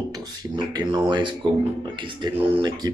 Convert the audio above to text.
Sino que no es como que esté en un equipo.